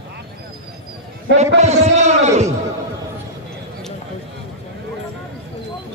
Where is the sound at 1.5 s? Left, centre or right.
Right.